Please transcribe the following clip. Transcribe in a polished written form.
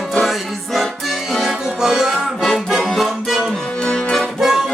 Твои золотые купола. Бом-бом-бом-бом. Бом.